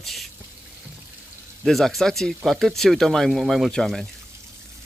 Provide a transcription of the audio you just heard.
Dezaxații, cu atât se uită mai mulți oameni.